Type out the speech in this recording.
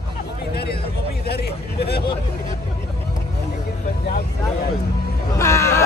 वो भी इधर ही है, वो भी इधर ही।